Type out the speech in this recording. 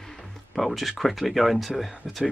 But we'll just quickly go into the two